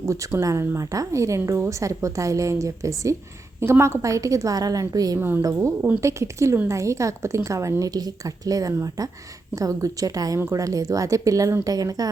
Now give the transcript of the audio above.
గుచ్చుకున్నాను అనమాట. ఈ రెండు సరిపోతాయిలే అని చెప్పేసి. ఇంకా మాకు బయటికి ద్వారాలు అంటూ ఏమీ ఉండవు, ఉంటే కిటికీలు ఉన్నాయి, కాకపోతే ఇంకా అవన్నిటికి కట్టలేదనమాట. ఇంకా అవి గుచ్చే టైం కూడా లేదు. అదే పిల్లలు ఉంటే కనుక.